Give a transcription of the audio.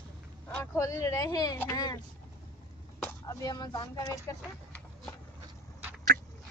हाँ, खोल रहे हैं। अभी हम अजान का वेट करते हैं।